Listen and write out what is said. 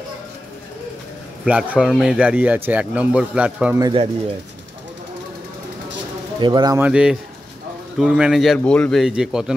প্ল্যাটফর্মে দাঁড়িয়ে আছে, 1 নম্বর প্ল্যাটফর্মে দাঁড়িয়ে আছে। এবার আমাদের ট্যুর ম্যানেজার বলবে যে কত।